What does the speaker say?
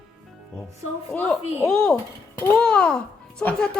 So fluffy. 오, 우와, 솜사탕.